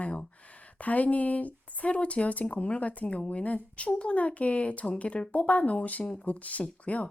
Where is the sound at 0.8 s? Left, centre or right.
Left.